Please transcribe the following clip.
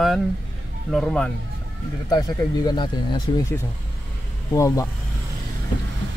Normal. Dito tayo sa kaibigan natin. Ayan si Mrs. Oh. Bumaba.